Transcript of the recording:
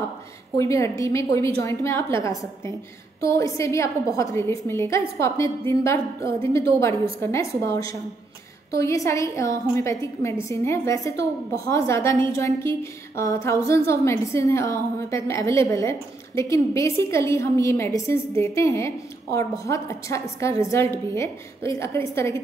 आप कोई भी हड्डी में, कोई भी जॉइंट में आप लगा सकते हैं, तो इससे भी आपको बहुत रिलीफ मिलेगा। इसको आपने दिन में 2 बार यूज़ करना है, सुबह और शाम। तो ये सारी होम्योपैथिक मेडिसिन है। वैसे तो बहुत ज़्यादा नी जॉइंट की thousands of medicine homeopath में अवेलेबल है, लेकिन बेसिकली हम ये मेडिसिन देते हैं और बहुत अच्छा इसका रिजल्ट भी है। तो अगर इस तरह की